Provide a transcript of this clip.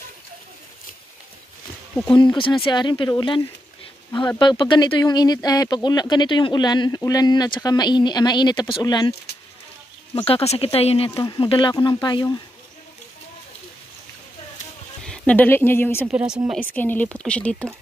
Kukunin ko sana si Arin pero ulan. Pag ganito yung init, eh, pag ulan, ganito yung ulan, ulan at saka mainit, mainit tapos ulan. Magkakasakit tayo nito. Magdala ako ng payong. Nadali niya yung isang pirasong mais kaya nilipot ko siya dito.